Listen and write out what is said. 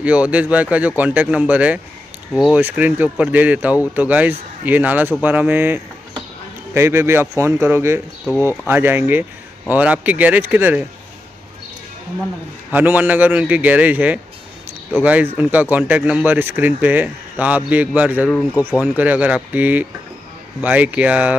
ये अवधेश भाई का जो कॉन्टैक्ट नंबर है वो स्क्रीन के ऊपर दे देता हूँ। तो गाइज़ ये नाला सोपारा में कहीं पे भी आप फ़ोन करोगे तो वो आ जाएंगे। और आपकी गैरेज किधर है? हनुमान नगर उनकी गैरेज है। तो गाइज़ उनका contact number screen पे है, तो आप भी एक बार ज़रूर उनको फ़ोन करें अगर आपकी बाइक या।